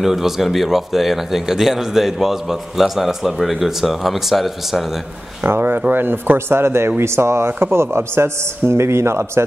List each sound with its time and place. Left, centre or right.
0.0 s a man's voice: centre
5.4 s a man's voice: right